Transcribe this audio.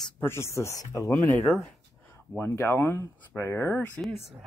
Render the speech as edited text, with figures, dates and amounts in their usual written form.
Purchased this Eliminator 1 gallon sprayer. See, it